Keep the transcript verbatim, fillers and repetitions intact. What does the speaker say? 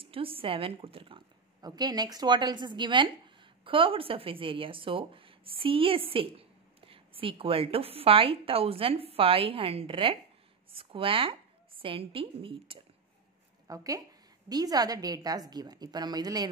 To seven கொடுத்துருக்காங்க. Okay, next what else is given? Curved surface area. So C S A is equal to five thousand five hundred square centimeter. Okay, these are the datas given. இப்போ நம்ம இதில்.